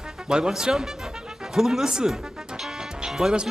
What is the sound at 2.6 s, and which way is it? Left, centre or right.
Music, centre.